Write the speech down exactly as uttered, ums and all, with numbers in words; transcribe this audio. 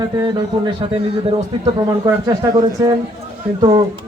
সাথে নৈপুণ্যের সাথে নিজেদের অস্তিত্ব প্রমাণ করার চেষ্টা করেছেন, কিন্তু।